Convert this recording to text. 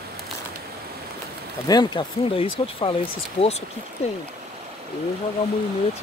Tá vendo que afunda? É isso que eu te falo, é esses poços aqui que tem. Eu ia jogar o molinete.